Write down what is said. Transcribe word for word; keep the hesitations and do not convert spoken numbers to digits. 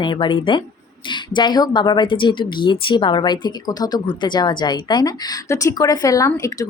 এবার ঈদে। যাই হোক, বাবার বাড়িতে যেহেতু গিয়েছি, বাবার বাড়ি থেকে কোথাও তো ঘুরতে যাওয়া যায়, তাই না? তো ঠিক করে ফেললাম একটু।